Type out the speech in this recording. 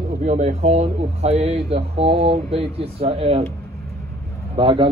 וביומיכון ובחיי דכל בית ישראל.